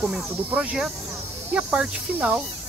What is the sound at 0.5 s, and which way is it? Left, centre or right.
Speech, right.